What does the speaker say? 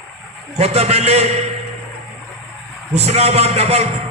Kothapalli Husnabad double.